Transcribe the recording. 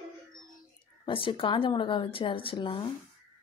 First காஞ்ச மிளகா வச்சு அரைச்சிடலாம்.